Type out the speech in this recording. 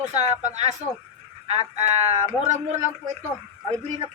Sa pang-aso. At murang-mura lang po ito. Mabibili na.